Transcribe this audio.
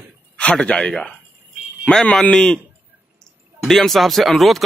हट जाएगा। मैं माननीय डीएम साहब से अनुरोध।